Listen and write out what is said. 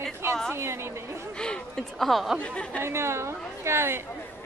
I can't see anything. It's off. I know. Got it.